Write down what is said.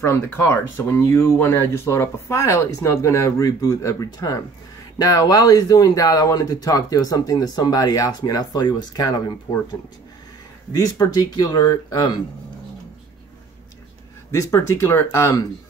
From the card. So when you want to just load up a file, it's not going to reboot every time. Now, while he's doing that, I wanted to talk to you about something that somebody asked me, and I thought it was kind of important. This particular